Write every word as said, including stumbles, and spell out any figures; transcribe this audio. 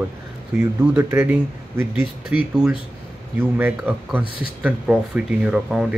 So you do the trading with these three tools, you make a consistent profit in your account.